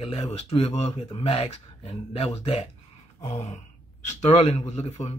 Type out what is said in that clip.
There was three of us. We had the max, and that was that. Sterling was looking for.